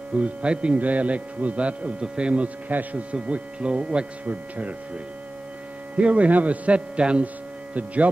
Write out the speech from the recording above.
Whose piping dialect was that of the famous Cashis of Wicklow, Wexford territory. Here we have a set dance, the Job.